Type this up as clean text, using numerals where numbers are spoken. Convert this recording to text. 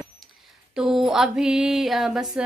तो अभी बस।